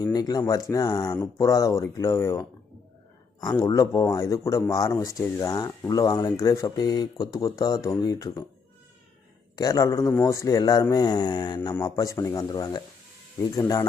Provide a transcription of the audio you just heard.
இன்றைக்கெலாம் பார்த்தீங்கன்னா 30 ரூபா தான் ஒரு கிலோவே. வாங்க உள்ளே போவோம். இது கூட ஆரம்ப ஸ்டேஜ் தான். உள்ளே வாங்கலாம். கிரேப்ஸ் அப்படியே கொத்து கொத்தாக தொங்கிக்கிட்டு இருக்கும். கேரளாவிலேருந்து மோஸ்ட்லி எல்லாருமே நம்ம அப்பாச்சி பண்ணிக்கு வந்துடுவாங்க வீக்கெண்டான.